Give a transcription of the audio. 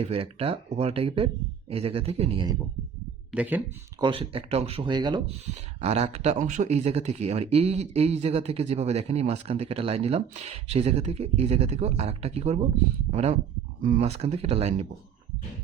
একটা ওভাল টাইপের এই জায়গা থেকে নিয়ে নিব। দেখেন কলসের একটা অংশ হয়ে গেল, আর একটা অংশ এই জায়গা থেকে আমরা এই জায়গা থেকে যেভাবে দেখেন এই মাঝখান থেকে একটা লাইন নিলাম, সেই জায়গা থেকে এই জায়গা থেকেও আর একটা কী করবো, আমরা মাঝখান থেকে একটা লাইন নেব।